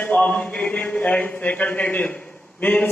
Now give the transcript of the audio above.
Obligative and facultative means.